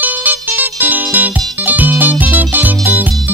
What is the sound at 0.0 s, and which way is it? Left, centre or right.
Music, right.